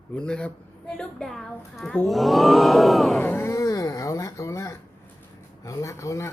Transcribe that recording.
ลุ้นนะครับ ได้รูปดาวครับ โอ้โหเอาละเอาละเอาละเอาละ。